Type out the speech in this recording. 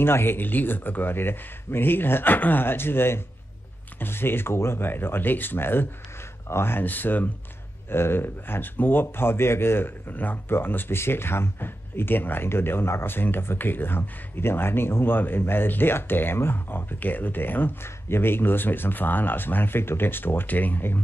Hen i livet at gøre det der. Men Hegel har altid været interesseret i skolearbejde og læst meget, og hans mor påvirkede nok børnene, og specielt ham, i den retning. Det var nok også hende, der forkælede ham i den retning. Hun var en meget lærd dame og begavet dame. Jeg ved ikke noget som helst om faren, altså, men han fik dog den store stilling. Ikke?